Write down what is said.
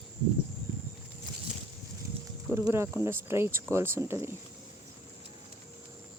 పురుగు రాకుండా స్ప్రే ఇచ్చుకోవాల్సి ఉంటుంది.